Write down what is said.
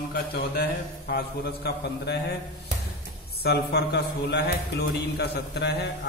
का 14 है, फास्फोरस का 15 है, सल्फर का 16 है, क्लोरीन का 17 है,